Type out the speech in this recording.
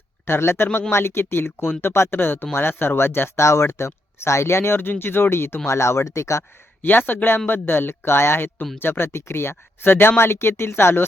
ठरलं तर मग मालिकेतील कोणतं पात्र तुम्हाला सर्वात जास्त आवडतं? सायली आणि अर्जुनची जोडी तुम्हाला आवडते का? या सगळ्यांबद्दल काय आहेत तुमच्या प्रतिक्रिया? सध्या मालिकेतील चालू.